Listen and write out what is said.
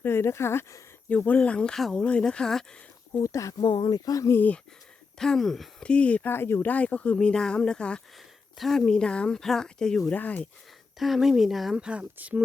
เลยนะคะ อยู่บนหลังเขาเลยนะคะภูตากมองนี่ก็มี ถ้ำที่พระอยู่ได้ก็คือมีน้ำนะคะ ถ้ามีน้ำพระจะอยู่ได้ ถ้าไม่มีน้ำพระ